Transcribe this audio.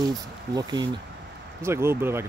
Looking, looks like a little bit of like a